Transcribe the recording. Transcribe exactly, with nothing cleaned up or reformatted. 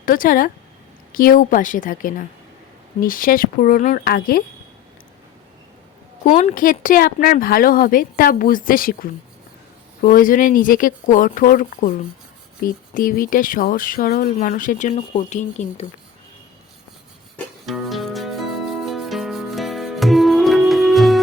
ছাড়া কেউ পাশে থাকে না। নিঃশ্বাস ফুরোনোর আগে কোন ক্ষেত্রে আপনার ভালো হবে তা বুঝতে শিখুন। প্রয়োজনে নিজেকে কঠোর করুন। পৃথিবীটা সহজ সরল মানুষের জন্য কঠিন কিন্তু।